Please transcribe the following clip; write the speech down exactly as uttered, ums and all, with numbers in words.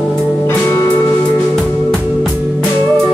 (no speech)